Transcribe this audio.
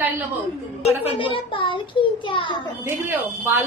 फटाफट। मेरा बाल खींचा। देख रहे हो बाल।